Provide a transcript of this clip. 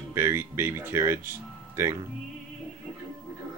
Baby carriage thing.